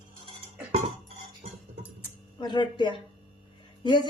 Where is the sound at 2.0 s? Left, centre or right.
Centre.